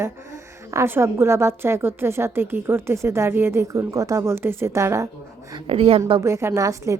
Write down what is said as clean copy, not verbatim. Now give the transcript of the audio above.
আর সবগুলা বাচ্চা একত্রে সাথে কি করতেছে দাঁড়িয়ে দেখুন, কথা বলতেছে তারা। রিহান বাবু এখানে আসলে।